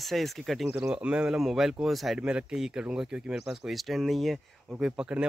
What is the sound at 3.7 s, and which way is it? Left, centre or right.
Speech, centre.